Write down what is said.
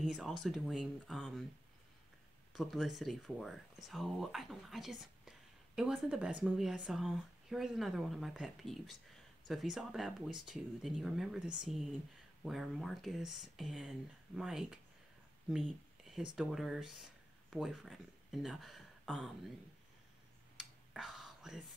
He's also doing publicity for. So I don't know. It wasn't the best movie I saw. Here is another one of my pet peeves. So if you saw Bad Boys 2, then you remember the scene where Marcus and Mike meet his daughter's boyfriend in the, what is